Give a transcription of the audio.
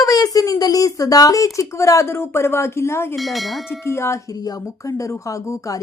ವಯಸ್ಸಿನಿಂದಲೇ ಸದಾ ಚಿಕ್ಕವರಾದರೂ ಪರವಾಗಿಲ್ಲ, ಎಲ್ಲ ರಾಜಕೀಯ ಹಿರಿಯ ಮುಖಂಡರು ಹಾಗೂ.